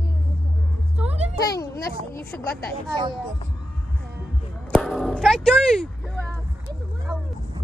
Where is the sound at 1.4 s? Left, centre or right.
Left.